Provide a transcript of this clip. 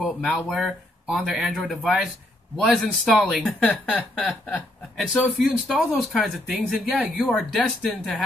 Malware on their Android device was installing. And so if you install those kinds of things, then yeah, you are destined to